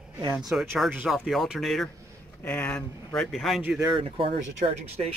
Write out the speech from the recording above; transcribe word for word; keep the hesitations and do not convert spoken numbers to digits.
And so it charges off the alternator. And right behind you there in the corner is a charging station.